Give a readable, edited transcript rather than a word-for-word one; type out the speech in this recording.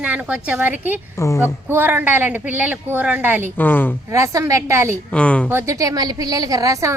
వచ్చే వరకు ఒక కూర వండాలండి, పిల్లలకి కూర వండాలి, రసం పెట్టాలి. పొద్దుటే మళ్ళీ పిల్లలకి రసం.